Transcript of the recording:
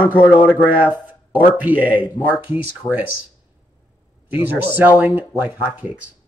On-card autograph, RPA, Marquese Chriss. These are selling like hotcakes.